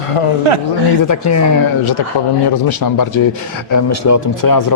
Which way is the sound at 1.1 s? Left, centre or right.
Left.